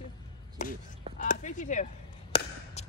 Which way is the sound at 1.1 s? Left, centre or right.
Left.